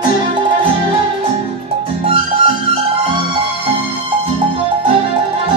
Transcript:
(no speech)